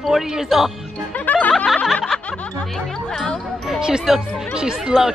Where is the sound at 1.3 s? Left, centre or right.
Left.